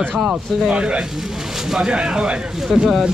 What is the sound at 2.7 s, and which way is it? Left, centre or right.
Speech, centre.